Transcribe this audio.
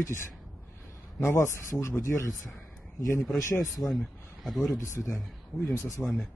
На вас служба держится. Я не прощаюсь с вами, а говорю до свидания. Увидимся с вами.